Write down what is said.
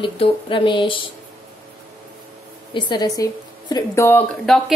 लिख दो रमेश, इस तरह से। फिर डॉग, डॉग के।